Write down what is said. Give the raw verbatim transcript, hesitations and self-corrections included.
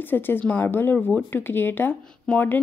Such as marble or wood to create a modern.